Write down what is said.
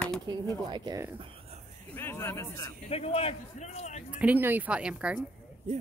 Lion King, he'd like it. I didn't know you fought Amtgard. Yeah.